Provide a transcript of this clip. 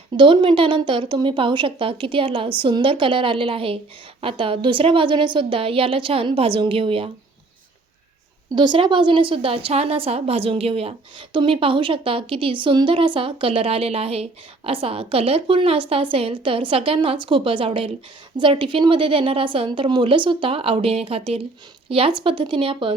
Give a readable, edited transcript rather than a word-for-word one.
2 मिनिटानंतर तुम्ही पाहू शकता किती याला सुंदर कलर आलेला आहे. आता दुसऱ्या बाजूने सुद्धा याला छान भाजून घेऊया. दुसऱ्या बाजूने सुद्धा छान असा भाजून घेऊया. तुम्ही पाहू शकता किती सुंदर असा कलर आलेला आहे. असा कलरफुल नाश्ता असेल तर सगळ्यांनाच खूपच आवडेल. जर टिफिनमध्ये देणार असेल तर मुलंसुद्धा आवडीने खातील. याच पद्धतीने आपण.